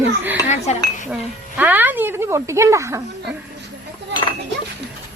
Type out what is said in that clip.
ആ, നീ ഇരുന്ന് പൊട്ടിക്കണ്ട.